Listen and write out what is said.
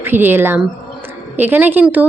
ফিরে এলাম। এখানে কিন্তু।